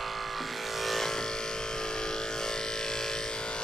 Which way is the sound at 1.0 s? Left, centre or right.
Centre.